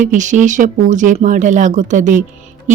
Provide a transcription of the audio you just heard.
ವಿಶೇಷ ಪೂಜೆ ಮಾಡಲಾಗುತ್ತದೆ.